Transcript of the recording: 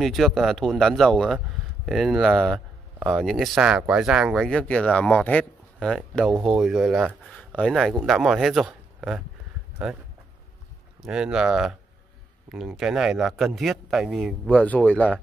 Như trước là thun đán dầu nữa, nên là ở những cái xà quái giang quái trước kia là mọt hết. Đấy, đầu hồi rồi là ấy này cũng đã mọt hết rồi. Đấy. Nên là cái này là cần thiết, tại vì vừa rồi là.